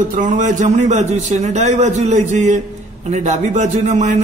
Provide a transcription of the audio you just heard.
3 Y જમણી બાજુ છે અને ડાબી બાજુ લઈ જઈએ અને ડાબી બાજુના માઇનસ.